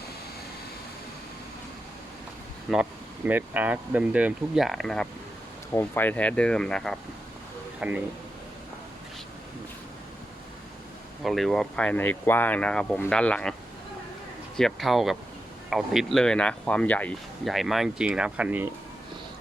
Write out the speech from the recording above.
น็อตเม็ดอาร์คเดิมๆทุกอย่างนะครับ โคมไฟแท้เดิมนะครับ คันนี้ บอกเลยว่าภายในกว้างนะครับผมด้านหลัง เทียบเท่ากับเอาติสเลยนะ ความใหญ่ใหญ่มากจริงนะครับคันนี้